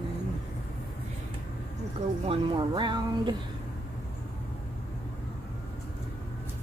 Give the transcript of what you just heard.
And we'll go one more round.